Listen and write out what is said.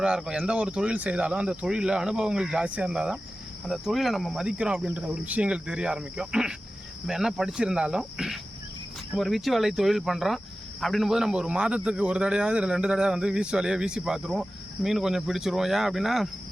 இருக்கும். எந்த ஒரு தொழில் செய்தாலும் அந்த தொழிலில் அனுபவங்கள் ஜாஸ்தியாக இருந்தால் தான் அந்த தொழிலை நம்ம மதிக்கிறோம் அப்படின்ற ஒரு விஷயங்கள் தெரிய ஆரம்பிக்கும். நம்ம என்ன படிச்சிருந்தாலும் ஒரு வீச்சு வலை தொழில் பண்ணுறோம் அப்படின்னும் போது நம்ம ஒரு மாதத்துக்கு ஒரு தடையாவது இல்லை ரெண்டு தடையாவது வந்து வீசு வலையை வீசி பார்த்துருவோம், மீன் கொஞ்சம் பிடிச்சிருவோம். ஏன் அப்படின்னா